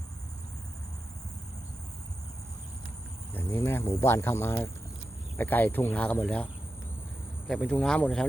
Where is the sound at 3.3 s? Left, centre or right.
Left.